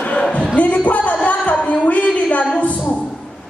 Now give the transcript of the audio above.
Nilikuwa na miaka 2.5.